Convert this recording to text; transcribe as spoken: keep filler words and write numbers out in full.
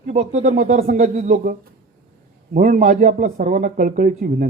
की बघतो तर मतदारसंघातलीच लोक. म्हणून माझी आपल्या सर्वांना कळकळीची विनंती.